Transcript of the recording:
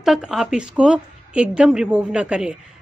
तक आप इसको एकदम रिमूव ना करें।